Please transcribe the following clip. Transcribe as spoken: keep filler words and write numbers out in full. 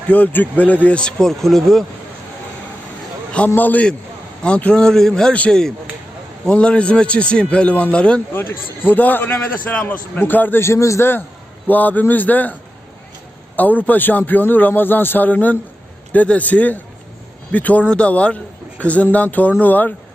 Gölcük Belediye Spor Kulübü. Hammalıyım, antrenörüyüm, her şeyim. Onların hizmetçisiyim pehlivanların. Bu da De selam olsun. Bu kardeşimiz de, bu abimiz de Avrupa şampiyonu Ramazan Sarı'nın dedesi. Bir torunu da var. Kızından torunu var.